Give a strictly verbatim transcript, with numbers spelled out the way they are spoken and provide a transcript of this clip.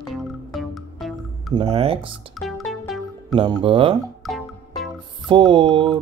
Next, number four.